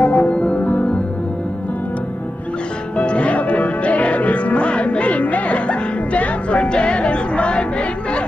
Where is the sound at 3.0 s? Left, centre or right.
Left.